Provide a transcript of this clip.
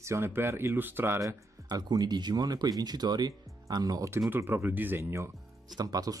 Per illustrare alcuni Digimon e poi i vincitori hanno ottenuto il proprio disegno stampato.